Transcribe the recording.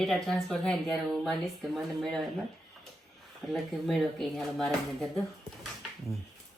Data transfer થાય ને ત્યારે હું માનીશ કે મને મેળો એમાં, એટલે કે મેળો કે હાલો મારા અંદર દો.